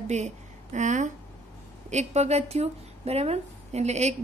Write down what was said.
2, આ એક પગથિયું, બરાબર? એટલે એક.